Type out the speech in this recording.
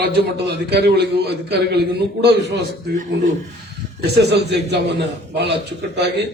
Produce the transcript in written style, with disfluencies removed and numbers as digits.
ರಾಜ್ಯ ಮಟ್ಟದ ಅಧಿಕಾರಿಗಳಿಗೂ ಕೂಡ ವಿಶ್ವಾಸಕ್ಕೆ ತೆಗೆದುಕೊಂಡು SSLC exam ಅನ್ನು ಬಹಳ ಅಚ್ಚುಕಟ್ಟಾಗಿ.